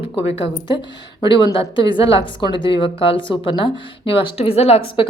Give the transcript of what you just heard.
ರುಬ್ಕೋಬೇಕಾಗುತ್ತೆ. ನೋಡಿ, ಒಂದು 10 ವಿಸಲ್ ಹಾಕ್ಸ್ಕೊಂಡಿದ್ವಿ ಇವಾಗ ಕಾಲು ಸೂಪನ್ನು. ನೀವು ಅಷ್ಟು ವಿಸಲ್ ಹಾಕ್ಸ್ಬೇಕು.